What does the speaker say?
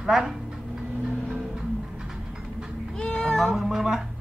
Run มามือมือมา